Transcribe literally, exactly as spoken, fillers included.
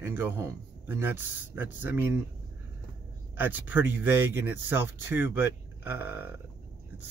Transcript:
And go home. And that's, that's, I mean, that's pretty vague in itself too, but uh, it's